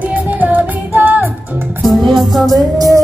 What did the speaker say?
Tiene la vida, puede saber.